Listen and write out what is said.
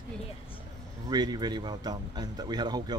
Yes. Really, really well done. And we had a whole girls.